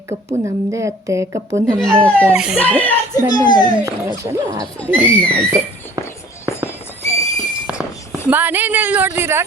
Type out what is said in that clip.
ಕಪ್ಪು ನಮ್ಮದೇ ಅತ್ತೆ, ಕಪ್ಪು ನಮ್ಮದೇ ಅತ್ತೆ ಅಂತ ಇದ್ರು. ಬಂದು ಒಂದು 5 ನಿಮಿಷ ಆಗೋಷ್ಟರಲ್ಲಿ RCB win ಆಯಿತು. ಮನೆಯಲ್ಲಿ ನೋಡ್ದಿರಾ?